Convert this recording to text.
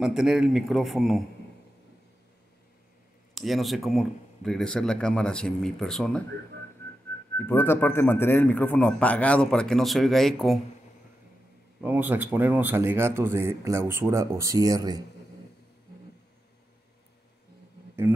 Mantener el micrófono. Ya no sé cómo regresar la cámara hacia mi persona. Y por otra parte, mantener el micrófono apagado para que no se oiga eco. Vamos a exponer unos alegatos de clausura o cierre. En